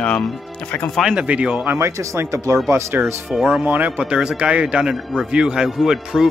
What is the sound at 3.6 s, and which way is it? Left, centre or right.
Speech, right.